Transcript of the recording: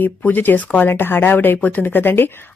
పూజ చేసుకోవాలంటే హడావిడి అయిపోతుంది కదండి.